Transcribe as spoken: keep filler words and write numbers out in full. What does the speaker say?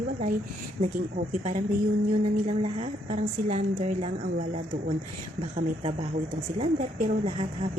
Naging okay, parang reunion na nilang lahat. Parang si Lander lang ang wala doon. Baka may trabaho itong si Lander, pero lahat happy.